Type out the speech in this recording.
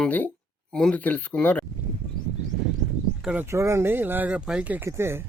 ఉంది, ముందు తెలుసుకుందాం. ఇక్కడ చూడండి, ఇలాగ పైకి ఎక్కితే.